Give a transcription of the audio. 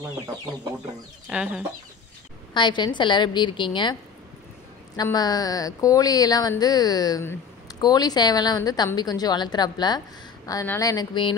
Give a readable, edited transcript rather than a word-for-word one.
டப்புன்னு போட்டுருங்க. Hi friends, எல்லோரும் எப்படி இருக்கீங்க? நம்ம கோழியெல்லாம் வந்து கோழி சேவெல்லாம் வந்து தம்பி கொஞ்சம் வளர்த்துறாப்புல, அதனால் எனக்கு வேணும்.